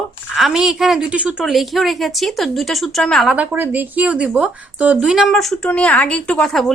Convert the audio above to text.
আমি এখানে দুইটি সূত্র লিখেও রেখেছি, তো দুইটা সূত্র আমি আলাদা করে দেখিয়েও দিব। তো 2 নম্বর সূত্র নিয়ে আগে একটু কথা বলি।